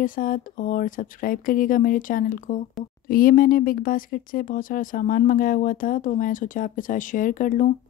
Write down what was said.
साथ और सब्सक्राइब करिएगा मेरे चैनल को। तो ये मैंने बिग बास्केट से बहुत सारा सामान मंगाया हुआ था, तो मैंने सोचा आपके साथ शेयर कर लूँ।